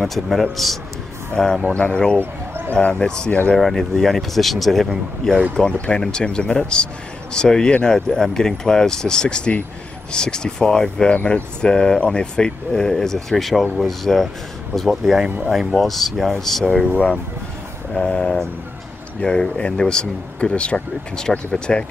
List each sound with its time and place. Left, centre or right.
0.0 s speech: centre
2.1 s a sound: right
2.7 s speech: left; by 5.4 s centre
5.5 s speech: centre